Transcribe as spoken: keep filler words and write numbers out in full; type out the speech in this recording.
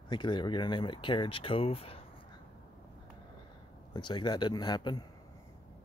I think they were gonna name it Carriage Cove. Looks like that didn't happen.